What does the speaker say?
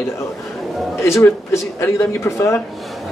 Is it any of them you prefer?